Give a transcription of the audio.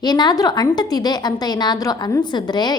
ಏನಾದರೂ ಅಂಟುತ್ತಿದೆ ಅಂತ ಏನಾದರೂ ಅನಿಸಿದ್ರೆ.